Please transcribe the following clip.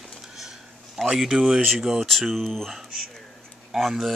All you do is you go to on the